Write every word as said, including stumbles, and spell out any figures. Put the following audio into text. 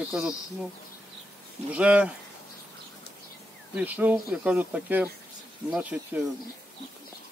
Я кажу, ну, вже пішов, я кажу, таке, значить,